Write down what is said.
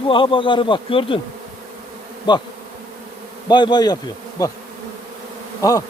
Bu aha bak arı bak gördün. Bak. Bay bay yapıyor. Bak. Aha.